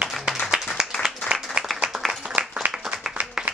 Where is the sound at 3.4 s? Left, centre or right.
Centre.